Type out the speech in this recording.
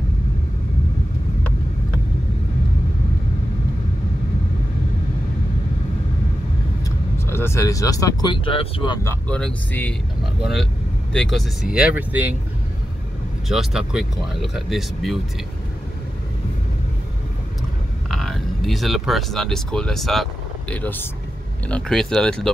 So as I said, it's just a quick drive through. I'm not gonna take us to see everything. Just a quick one. Look at this beauty. And these little persons on this cul-de-sac, they just, you know, created a little